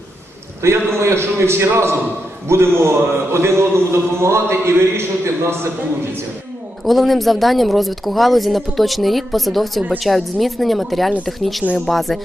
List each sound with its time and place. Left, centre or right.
0.6 s a man's voice: right
6.8 s speech: centre